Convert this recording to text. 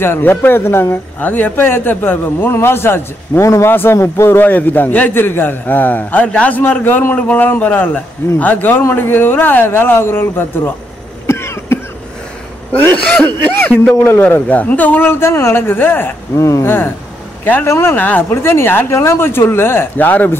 எப்போ ஏற்றுனாங்க? அது எப்போ ஏற்ற? இப்போ 3 மாதம் ஆச்சு. 3 மாதம் 30 ரூபா ஏற்றிட்டாங்க. ஏற்றிருக்காங்க. அது டாஸ்மார்க் கவர்மெண்ட் போனாலும் பரவாயில்ல, அது கவர்மெண்ட்டுக்கு 20 ரூபா, வேலை வாங்குறவங்களுக்கு 10 ரூபா. இந்த ஊழல் வேற இருக்கா? இந்த ஊழல் தானே நடக்குது. கேட்டோம்னா நான் அப்படித்தான், நீ யார்கிட்ட வேணாலும் போய் சொல்லு. யார் அப்படி?